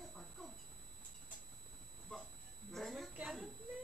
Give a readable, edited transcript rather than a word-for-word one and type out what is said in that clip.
Kom. Bommen kin it.